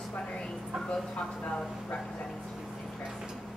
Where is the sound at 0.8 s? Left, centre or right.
Left.